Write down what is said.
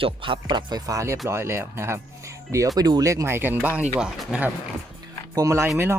จกพับปรับไฟฟ้าเรียบร้อยแล้วนะครับ เดี๋ยวไปดูเลขไมล์กันบ้างดีกว่านะครับ พวงมาลัยไม่ลอก